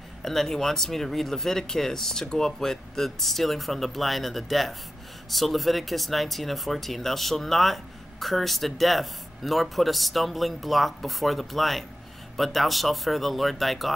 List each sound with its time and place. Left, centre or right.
0.2 s speech: centre